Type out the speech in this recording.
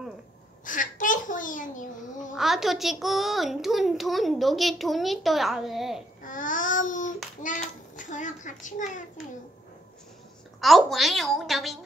밖에서 해야 돼요. 아, 저 지금 돈, 여기 돈 있어요, 아래. 아, 나 저랑 같이 가야 돼요. 아우, 왜요?